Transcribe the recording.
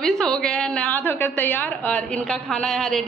हो गए हैं नहा धोकर तैयार और इनका खाना यहाँ रेडी।